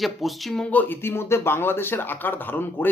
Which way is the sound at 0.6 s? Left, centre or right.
Left.